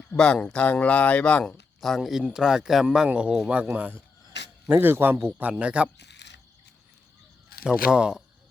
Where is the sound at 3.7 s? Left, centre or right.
Right.